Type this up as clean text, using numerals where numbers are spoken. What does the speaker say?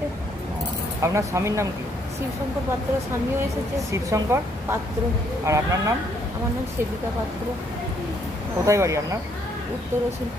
আপনার স্বামীর নাম কি? শিবশঙ্কর পাত্র। স্বামীও এসেছে। শিবশঙ্কর পাত্র। আর আপনার নাম? আমার নাম সেবিকা পাত্র। কোথায় বাড়ি আপনার? উত্তর রসুলপুর।